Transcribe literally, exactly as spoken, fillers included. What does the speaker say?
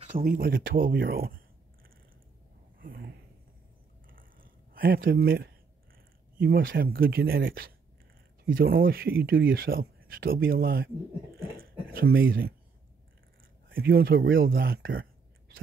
Still eat like a twelve-year-old. I have to admit, you must have good genetics. You doing all the shit you do to yourself and still be alive. It's amazing. If you went to a real doctor,